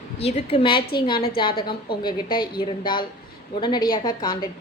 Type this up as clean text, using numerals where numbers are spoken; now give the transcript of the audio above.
இதுக்கு மேட்சிங்கான ஜாதகம் உங்ககிட்ட இருந்தால் உடனடியாக கான்டாக்ட்.